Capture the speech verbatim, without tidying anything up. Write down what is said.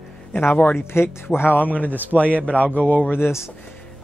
And I've already picked how I'm gonna display it, but I'll go over this.